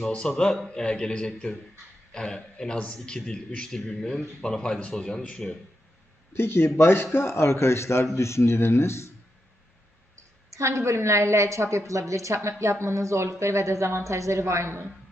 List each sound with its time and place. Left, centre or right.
0.1 s a man's voice: centre
6.3 s a man's voice: left
10.5 s a woman's voice: right
12.8 s a woman's voice: right
13.4 s a woman's voice: right